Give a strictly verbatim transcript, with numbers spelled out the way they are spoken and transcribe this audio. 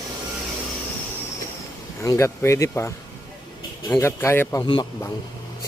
Hanggat pwede pa, hanggat kaya pa humakbang.